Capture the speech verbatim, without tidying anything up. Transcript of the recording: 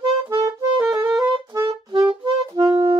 (no speech)